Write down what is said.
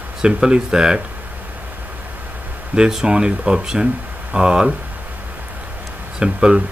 Simple is that this shown is option all. Simple.